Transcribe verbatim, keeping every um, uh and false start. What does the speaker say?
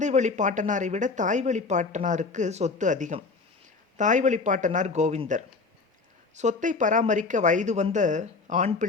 வழி பாட்டனாரை விட தாய் வழி பாட்டனாருக்கு சொத்து அதிகம். தாய் வழி பாட்டனார் கோவிந்தர். சொத்தை பராமரிக்க வயது வந்த ஆண்.